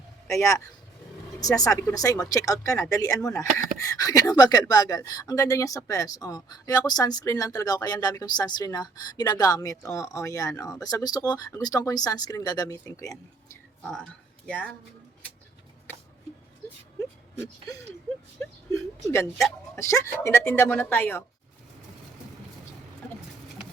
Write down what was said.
Kaya, sinasabi ko na sa'yo, mag-check out ka na, dalian mo na. Huwag ka nang bagal-bagal. Ang ganda niya sa face, oh. Kaya ako sunscreen lang talaga ako, kaya ang dami kong sunscreen na ginagamit. Oh, yan, oh. Basta gusto ko yung sunscreen, gagamitin ko yan. Oh, yan. Ganda. Asya, tinda-tinda muna tayo.